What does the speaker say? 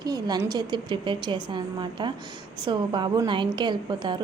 Lunch అయితే prepare చేశాను అనమాట. సో బాబు 9కే వెళ్ళిపోతారు.